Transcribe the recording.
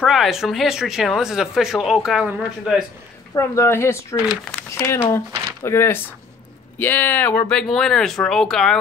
Prize from History Channel. This is official Oak Island merchandise from the History Channel. Look at this. Yeah, we're big winners for Oak Island.